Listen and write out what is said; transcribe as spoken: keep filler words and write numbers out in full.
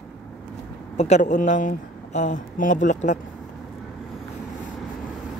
Pagkaroon ng uh, mga bulaklak.